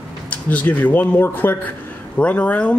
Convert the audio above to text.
Just give you one more quick run around.